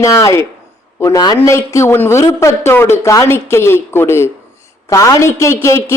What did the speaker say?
நாள் உன் அன்னைக்கு உன் விருப்பத்தோடு காணிக்கையை கொடு. காணிக்கை கேட்கிற.